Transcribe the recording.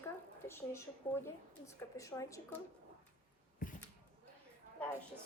Точніше худі з капюшончиком. Далі.